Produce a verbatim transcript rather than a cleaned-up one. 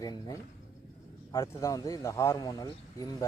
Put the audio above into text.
இன்மை. அடுத்ததான் வந்து இந்த ஹார்மோனல் இம்பே.